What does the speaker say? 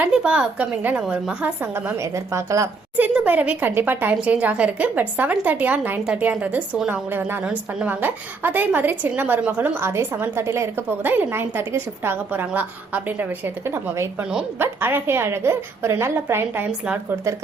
கண்டிப்பா அப்கமிங்ல நம்ம ஒரு மகா சங்கமம் எதிர்பார்க்கலாம். சிந்து பைரவி கண்டிப்பா டைம் சேஞ்ச் ஆக இருக்கு. பட் 7:30 9:30ன்றது சூன் அவங்களே வந்து அனௌன்ஸ் பண்ணுவாங்க. அதே மாதிரி சின்ன மருமகளும் அதே 7:30ல இருக்க போகுதா இல்லை 9:30க்கு ஷிஃப்ட் ஆக போறாங்களா அப்படின்ற விஷயத்துக்கு நம்ம வெயிட் பண்ணுவோம். பட் அழகே அழகு ஒரு நல்ல prime time slot கொடுத்துருக்காங்க.